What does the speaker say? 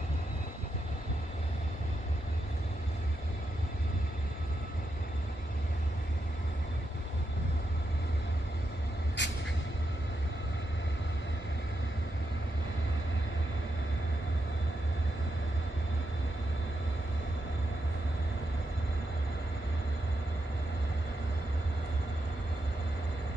(no speech)